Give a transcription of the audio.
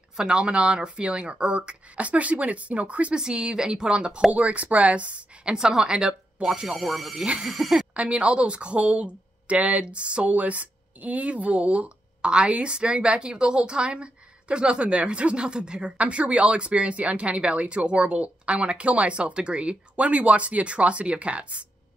phenomenon or feeling or irk, especially when it's, you know, Christmas Eve and you put on the Polar Express and somehow end up watching a horror movie. I mean, all those cold, dead, soulless, evil eyes staring back at you the whole time. There's nothing there. There's nothing there. I'm sure we all experience the uncanny valley to a horrible, I want to kill myself degree when we watch the atrocity of Cats.